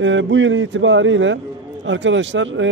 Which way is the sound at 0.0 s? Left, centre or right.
Right.